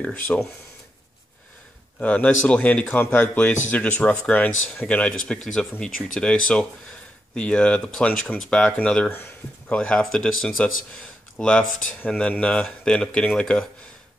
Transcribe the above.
Here. So nice little handy compact blades. These are just rough grinds. Again, I just picked these up from Heattreat today. So the plunge comes back another probably half the distance that's left, and then they end up getting like a